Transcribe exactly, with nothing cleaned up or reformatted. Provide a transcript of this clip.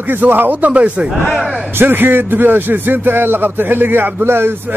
Waxaa u dambaysay shirkii dib u heshiisiinta ee la qabtay xilligii Cabdulaahi Yuusuf.